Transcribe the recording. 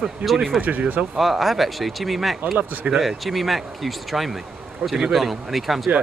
You got any footage of yourself? I have actually. Jimmy Mack. I'd love to see that. Yeah, Jimmy Mack used to train me. Oh, Jimmy McDonnell, and he comes.